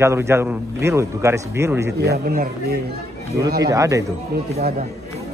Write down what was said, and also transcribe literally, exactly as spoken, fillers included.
Jalur-jalur biru itu, garis biru di situ ya. Iya benar. Di, di Dulu tidak ada itu. Dulu tidak ada.